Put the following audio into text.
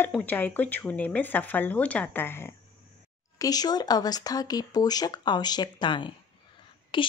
ऊंचाई को छूने में सफल हो जाता है। किशोर अवस्था की पोषक आवश्यकताएं।